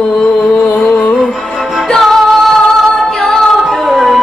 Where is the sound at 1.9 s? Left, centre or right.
Centre.